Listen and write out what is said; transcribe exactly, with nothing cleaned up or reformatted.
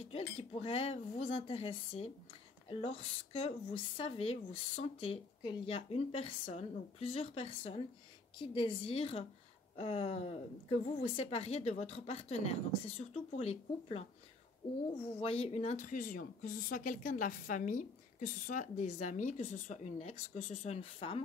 Rituel qui pourrait vous intéresser lorsque vous savez, vous sentez qu'il y a une personne ou plusieurs personnes qui désirent euh, que vous vous sépariez de votre partenaire. Donc c'est surtout pour les couples où vous voyez une intrusion, que ce soit quelqu'un de la famille, que ce soit des amis, que ce soit une ex, que ce soit une femme.